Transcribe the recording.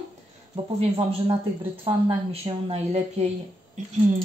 Bo powiem Wam, że na tych brytfannach mi się najlepiej